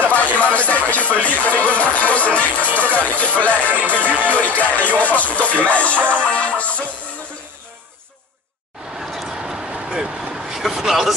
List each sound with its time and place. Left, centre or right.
0.0 s music: left
8.9 s a sound: centre
9.4 s vehicle: centre